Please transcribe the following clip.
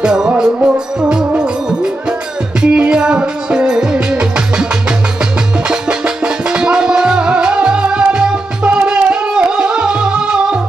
দেওয়ার মতো কি আছে আমার অন্তরের।